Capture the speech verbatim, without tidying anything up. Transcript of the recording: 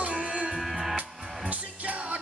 Chicago.